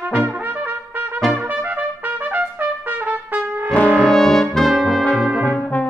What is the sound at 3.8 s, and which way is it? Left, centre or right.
Brass instrument, right.